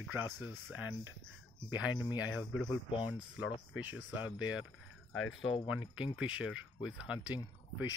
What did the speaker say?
Grasses, and behind me I have beautiful ponds, lot of fishes are there. I saw one kingfisher who is hunting fish.